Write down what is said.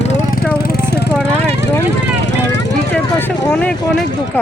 রোডটা হচ্ছে করা একদম, আর বিচের পাশে অনেক অনেক দোকান।